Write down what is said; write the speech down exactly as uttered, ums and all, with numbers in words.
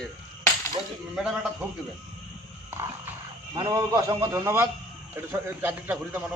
বলছি ম্যাডাম একটা ধূপ দিবেন। মানববাবুকে অসংখ্য ধন্যবাদ। একটু স- চারদিকটা ঘুরিতে।